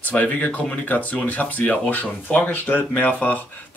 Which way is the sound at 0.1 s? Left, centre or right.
Left.